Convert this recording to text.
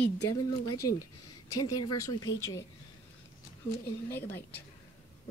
Devin the Legend, 10th Anniversary Patriot, in Megabyte.